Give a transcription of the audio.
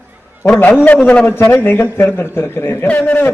ஒரு நல்ல முதலமைச்சரை நீங்கள் தேர்ந்தெடுத்திருக்கிறீர்கள்.